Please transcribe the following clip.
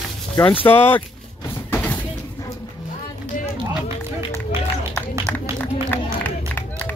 Ganz stark!